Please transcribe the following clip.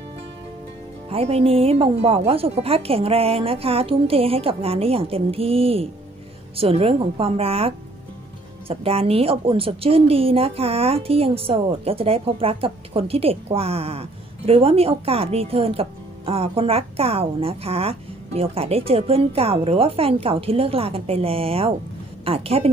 ไพ่ใบนี้บ่งบอกว่าสุขภาพแข็งแรงนะคะ ทุ่มเทให้กับงานได้อย่างเต็มที่ ส่วนเรื่องของความรัก สัปดาห์นี้อบอุ่นสดชื่นดีนะคะ ที่ยังโสดก็จะได้พบรักกับคนที่เด็กกว่า หรือว่ามีโอกาส return กับคนรักเก่านะคะ มีโอกาสได้เจอเพื่อนเก่า หรือว่าแฟนเก่าที่เลิกลากันไปแล้ว อาจแค่เป็น